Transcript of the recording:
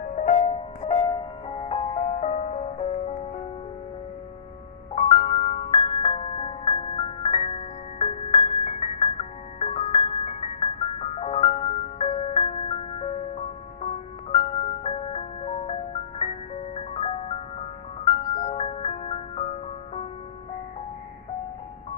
(no speech)